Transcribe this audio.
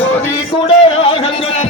கூட ராகங்கள்.